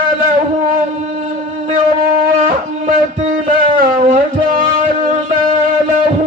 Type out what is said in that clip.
لهم من رحمتنا وجعلنا لهم.